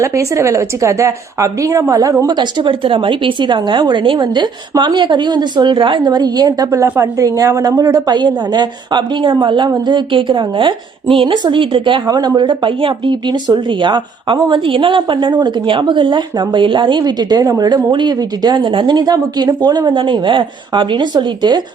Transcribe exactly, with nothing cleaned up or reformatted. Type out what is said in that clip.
பேசுற வேலை வச்சுக்காத அப்படிங்கிற மாதிரிலாம் ரொம்ப கஷ்டப்படுத்துற மாதிரி பேசிடுறாங்க. உடனே வந்து மாமியாக்காரியும் வந்து சொல்றா, இந்த மாதிரி ஏன் தப்பெல்லாம் பண்றீங்க, அவன் நம்மளோட பையன் தானே அப்படிங்கிற மாதிரிலாம் வந்து கேக்குறாங்க. நீ என்ன சொல்லிட்டு இருக்க, அவன் நம்மளோட பையன் அப்படி இப்படின்னு சொல்றியா? அவன் வந்து என்னெல்லாம் பண்ணான்னு உனக்கு ஞாபகம் இல்ல? நம்ம எல்லாரையும் விட்டுட்டு நம்மளோட மௌலியை விட்டுட்டு அந்த நந்தினி தான் முக்கியம்னு போனவன் தானே இவன் அப்படின்னு சொல்லிட்டு.